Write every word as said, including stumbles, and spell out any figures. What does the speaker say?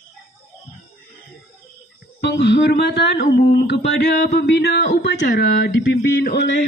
Penghormatan umum kepada pembina upacara dipimpin oleh